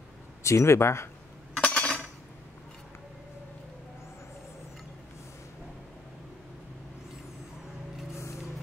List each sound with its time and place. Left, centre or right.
0.4 s speech: left
1.6 s cutlery: left
8.2 s a sound: left